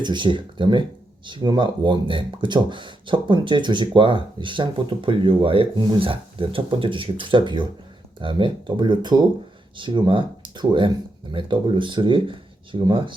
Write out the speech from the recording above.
주식, 그 다음에 시그마 1M. 그쵸? 첫 번째 주식과 시장 포트폴리오와의 공분산, 그다음에 첫 번째 주식의 투자 비율, 그 다음에 W2 시그마 2M, 그 다음에 W3 시그마.